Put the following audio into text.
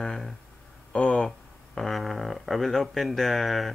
I will open the